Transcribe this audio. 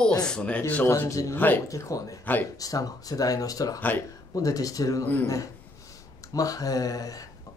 うっすね、いう感じにも結構ね、下の世代の人らも出てきてるのでね、まあ。